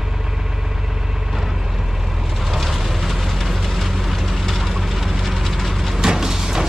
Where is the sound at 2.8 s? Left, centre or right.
Centre.